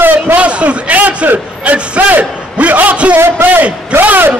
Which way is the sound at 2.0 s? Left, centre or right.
Right.